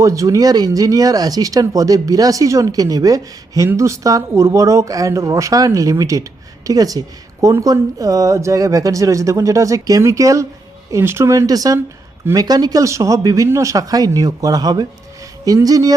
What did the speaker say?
ও junior engineer assistant পদে 82 জনকে নেবে হিন্দুস্তান উর্বরক অ্যান্ড রসায়ন লিমিটেড। ঠিক আছে, কোন কোন জায়গায় ভ্যাকান্সি রয়েছে দেখুন, যেটা হচ্ছে chemical, instrumentation, mechanical সহ বিভিন্ন শাখায় নিয়োগ করা হবে। ইঞ্জিনিয়ার।